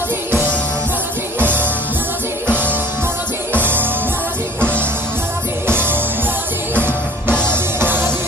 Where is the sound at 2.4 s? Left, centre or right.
Centre.